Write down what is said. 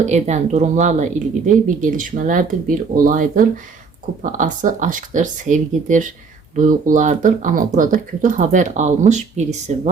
Eden durumlarla ilgili bir gelişmelerdir, bir olaydır. Kupa ası aşktır, sevgidir, duygulardır ama burada kötü haber almış birisi var.